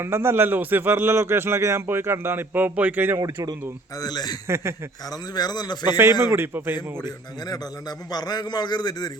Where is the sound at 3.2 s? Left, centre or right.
Right.